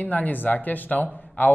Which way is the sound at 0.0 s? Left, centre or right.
Left.